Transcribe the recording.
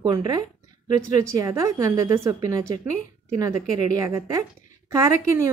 ಕೊಂಡ್ರೆ ರುಚಿ ರುಚಿಯಾದ ಗಂಧದ ಸೊಪ್ಪಿನ ಚಟ್ನಿ ತಿನ್ನೋದಕ್ಕೆ ರೆಡಿ ಆಗುತ್ತೆ. ಖಾರಕ್ಕೆ ನೀವು